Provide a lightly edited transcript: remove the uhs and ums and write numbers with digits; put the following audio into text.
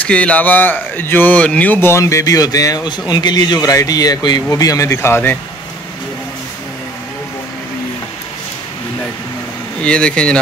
इसके अलावा जो new born baby होते हैं उनके लिए जो वैरायटी है कोई, वो भी हमें दिखा दें। ये देखें।